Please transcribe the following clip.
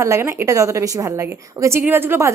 লাগে না, এটা যতটা বেশি ভালো লাগে। ওকে, চিংড়ি মাছগুলো ভাজা।